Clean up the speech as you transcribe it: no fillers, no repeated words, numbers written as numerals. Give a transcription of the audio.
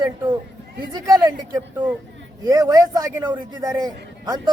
Physical handicapped, ವಯಸ್ಸಾಗಿನವರು ಇದ್ದಿದ್ದಾರೆ ಅಂತ.